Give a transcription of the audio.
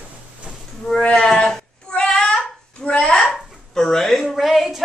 Bruh. Bruh. Bruh. Beret? Beret.